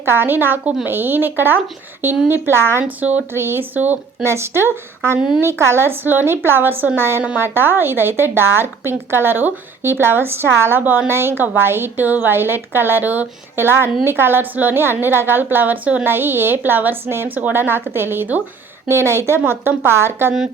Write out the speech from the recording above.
కానీ నాకు మెయిన్ ఇక్కడ ఇన్ని plants, trees, next అన్ని కలర్స్లోని ఫ్లవర్స్ ఉన్నాయన్నమాట. ఇదైతే dark pink colour. ఈ ఫ్లవర్స్ చాలా బాగున్నాయి. ఇంకా white, violet colour, ఇలా అన్ని కలర్స్లోని అన్ని రకాల ఫ్లవర్స్ ఉన్నాయి. ఏ ఫ్లవర్స్ నేమ్స్ కూడా నాకు తెలియదు. నేనైతే మొత్తం పార్క్ అంతా.